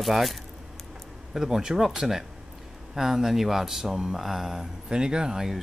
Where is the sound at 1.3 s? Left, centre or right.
Centre.